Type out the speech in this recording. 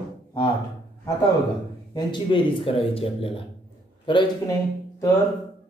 8. आता बघा, यांची बेरीज करायची आपल्याला, करायची की नाही? तर.